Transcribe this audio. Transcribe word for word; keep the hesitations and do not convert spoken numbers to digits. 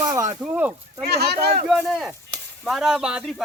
વાઠું તમે હટાવજો ને મારા બાદરી.